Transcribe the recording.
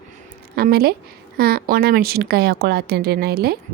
ಆಮೇಲೆ ಒಣ ಮೆಣಸಿನ್ಕಾಯಿ ಹಾಕ್ಕೊಳತ್ತೀನಿ ರೀ ನಾ ಇಲ್ಲಿ.